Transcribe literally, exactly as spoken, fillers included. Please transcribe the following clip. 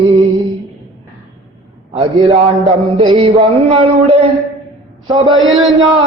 അഖിലാണ്ടം ദൈവങ്ങളുടെ സഭയിൽ ഞാൻ.